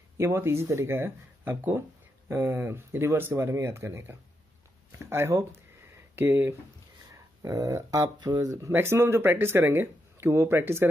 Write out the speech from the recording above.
ये बहुत ईजी तरीका है आपको रिवर्स के बारे में याद करने का। I hope कि आप मैक्सिमम जो प्रैक्टिस करेंगे कि वो प्रैक्टिस करेंगे।